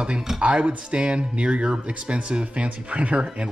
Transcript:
I would stand near your expensive fancy printer and